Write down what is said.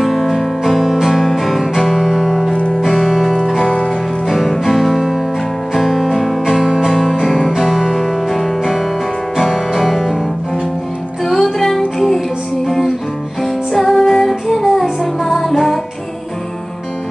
Tú tranquilo sin saber quién es el malo aquí.